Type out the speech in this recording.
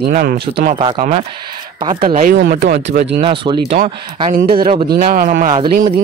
நம்ம சுத்தமாக பார்க்காம பார்த்த லைவை மட்டும் வச்சு பார்த்தீங்கன்னா சொல்லிட்டோம். அண்ட் இந்த தடவை பார்த்தீங்கன்னா நம்ம அதுலேயும் பார்த்தீங்கன்னா.